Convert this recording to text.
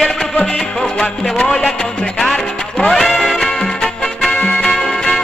El brujo dijo: Juan, te voy a aconsejar.